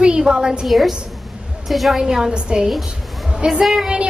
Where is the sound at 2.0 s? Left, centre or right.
Centre.